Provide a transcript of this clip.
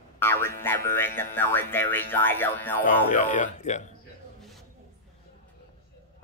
I was never in the military, so I don't know all Oh, yeah.